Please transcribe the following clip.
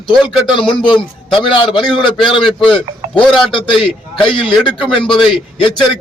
தோல் கட்டணம் முன்பும் தமிழ்நாடு வணிகர்கள் பேரமைப்பு போராட்டத்தை கையில் எடுக்கும் என்பதை எச்சரிக்கை.